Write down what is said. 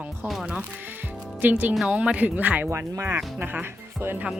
2 ข้อเนาะ จริงๆน้องมาถึงหลายวันมากนะคะ เฟิร์นทำ